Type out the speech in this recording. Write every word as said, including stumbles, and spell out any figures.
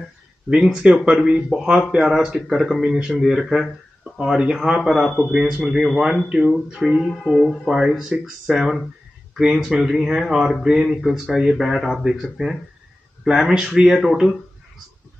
Wings के ऊपर भी बहुत प्यारा स्टिकर कॉम्बिनेशन दे रखा है। और यहाँ पर आपको ग्रेन्स मिल रही है, one two three four five six seven grains मिल रही हैं। और ग्रे निकल्स का ये बैट आप देख सकते हैं, ब्लैमिश फ्री है टोटल।